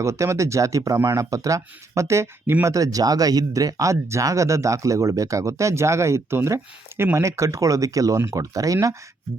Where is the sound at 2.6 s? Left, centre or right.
Right.